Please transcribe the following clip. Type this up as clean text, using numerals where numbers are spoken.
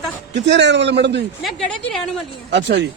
کتھے رہن والے میڈم تسیں؟ میں گڑے دی رہن والی ہاں۔ اچھا جی۔